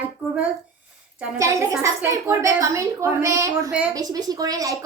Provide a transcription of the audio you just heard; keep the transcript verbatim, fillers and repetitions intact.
Like করবে, চ্যানেলটাকে subscribe করবে, কমেন্ট করবে, করবে, বেশি বেশি করে লাইক।